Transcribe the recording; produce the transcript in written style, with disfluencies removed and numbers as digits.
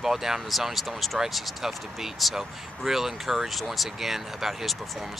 Ball down in the zone, he's throwing strikes, he's tough to beat. So real encouraged once again about his performance.